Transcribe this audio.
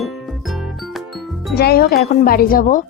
যাই হোক, এখন বাড়ি যাব।